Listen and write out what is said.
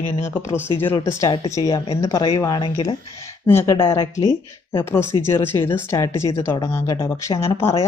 നിങ്ങൾക്ക് പ്രൊസീജിയർ തൊട്ട് സ്റ്റാർട്ട് ചെയ്യാം എന്ന് പറയുവാണെങ്കിൽ നിങ്ങൾക്ക് ഡയറക്റ്റ്ലി പ്രൊസീജിയർ ചെയ്ത് സ്റ്റാർട്ട് ചെയ്ത് തുടങ്ങാം കേട്ടോ. പക്ഷെ അങ്ങനെ.